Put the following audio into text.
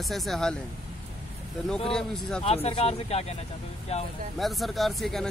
ऐसे ऐसे हाल हैं, तो नौकरियां भी उस हिसाब से। आप सरकार से क्या कहना चाहते हो, क्या होना? मैं तो सरकार से कहना।